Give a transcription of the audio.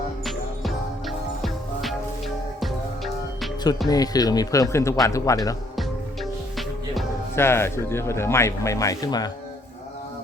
ชุดนี่คือมีเพิ่มขึ้นทุกวันทุกวันเลยเนาะ ใช่ชุดเยอะกว่าเดิมใหม่ใหม่ๆขึ้นมา